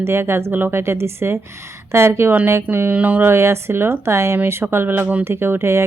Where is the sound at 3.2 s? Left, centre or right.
Right.